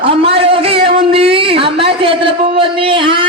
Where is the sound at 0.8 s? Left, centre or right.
Right.